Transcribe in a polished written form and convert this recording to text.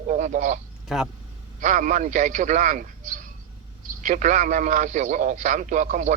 องค์บอ ครับ ถ้ามั่นใจชุดล่าง ชุดล่างแม่มาเสือกว่าออกสามตัวข้างบน